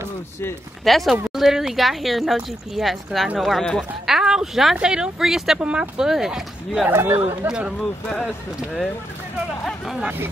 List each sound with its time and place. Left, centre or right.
0.8 s speech: centre
5.6 s speech: centre
6.9 s speech: right
7.4 s speech: centre